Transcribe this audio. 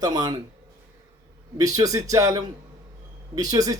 വിശ്വസിച്ചാലും.